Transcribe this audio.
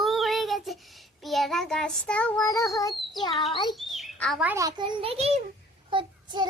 হয়ে গেছে, পেয়ারা গাছটাও বড় হচ্ছে, আবার এখন থেকেই হচ্ছে।